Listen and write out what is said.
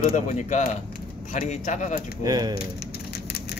그러다 보니까 발이 작아가지고. 예.